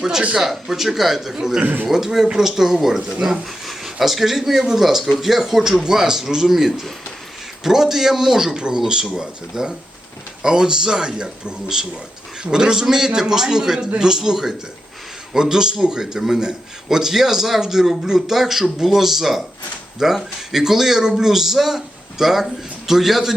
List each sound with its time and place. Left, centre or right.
0.2 s speech: right
0.4 s a man's voice: centre
8.5 s a man's voice: right; by 23.3 s centre